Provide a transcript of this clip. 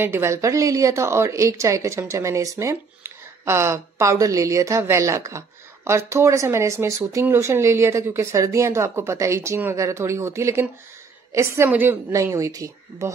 Developer ले लिया था और एक चाय का चमचा मैंने इसमें पाउडर ले लिया था वेला का, और थोड़ा सा मैंने इसमें सूथिंग लोशन ले लिया था क्योंकि सर्दियां तो आपको पता है ईचिंग वगैरह थोड़ी होती है, लेकिन इससे मुझे नहीं हुई थी।